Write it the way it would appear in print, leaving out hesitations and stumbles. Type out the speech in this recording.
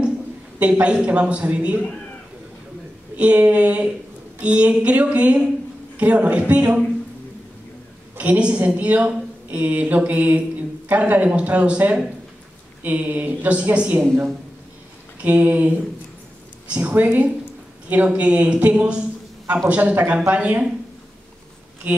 Del país que vamos a vivir. Y creo que, creo no, espero que en ese sentido lo que Carta ha demostrado ser, lo siga siendo. Que se juegue, quiero que estemos apoyando esta campaña.